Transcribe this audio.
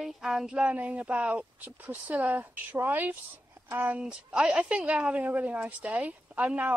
And learning about Priscilla Shrives, and I think they're having a really nice day. I'm now